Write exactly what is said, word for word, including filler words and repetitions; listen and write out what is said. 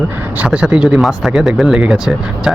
সাথে সাথেই যদি মাছ থাকে দেখবেন লেগে গেছে।